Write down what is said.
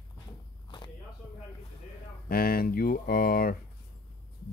And you are.